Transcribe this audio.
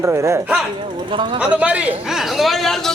அந்த மாதிரி யாரும்.